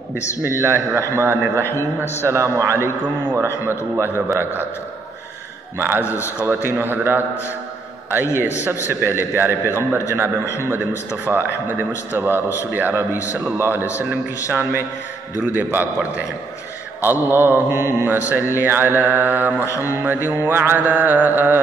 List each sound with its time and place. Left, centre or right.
0.6 s a man's voice: right
5.8 s a man's voice: right
6.0 s a man's voice: left
6.4 s a man's voice: right
8.4 s a man's voice: right